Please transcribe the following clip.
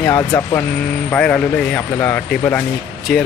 आज आपण बाहेर आलेलो आहे, आपल्याला टेबल आणि चेअर.